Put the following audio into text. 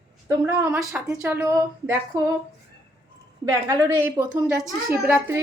তোমরাও আমার সাথে চলো, দেখো ব্যাঙ্গালোরে এই প্রথম যাচ্ছি শিবরাত্রি।